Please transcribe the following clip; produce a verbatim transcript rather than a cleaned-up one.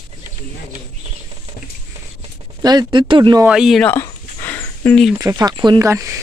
แล้วตัวน้อยอีเนาะ นี่ไปพักพ้นกัน